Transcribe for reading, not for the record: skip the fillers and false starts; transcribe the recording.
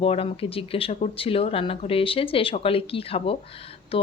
বর আমাকে জিজ্ঞাসা করছিল রান্নাঘরে এসে যে সকালে কি খাবো। তো।